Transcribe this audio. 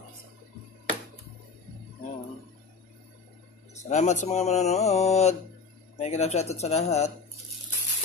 Ayan. Salamat sa mga manonood. Mega love shoutout sa lahat.